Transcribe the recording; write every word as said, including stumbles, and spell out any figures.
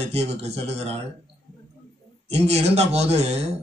தீவுக்கு செல்லுகிறாள். இங்கு இருந்தபோது.